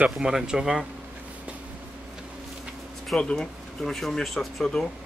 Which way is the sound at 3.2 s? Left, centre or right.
Centre.